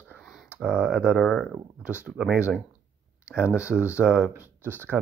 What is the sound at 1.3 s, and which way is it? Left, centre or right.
Speech, centre.